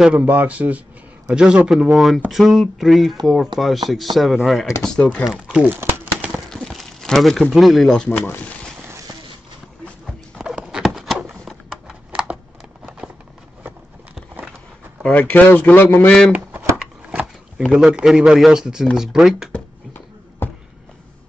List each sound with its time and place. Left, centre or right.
0.1 s speech: centre
1.7 s speech: centre
5.2 s speech: centre
6.5 s a sound: centre
7.5 s speech: centre
10.7 s horse: centre
11.2 s a sound: centre
15.0 s a man's voice: left
16.3 s speech: right
17.1 s a sound: centre
17.6 s speech: centre
19.9 s a sound: left